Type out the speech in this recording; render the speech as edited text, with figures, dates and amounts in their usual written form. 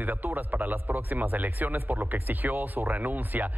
Candidaturas para las próximas elecciones, por lo que exigió su renuncia.